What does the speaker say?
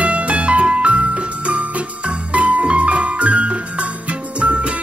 (no speech)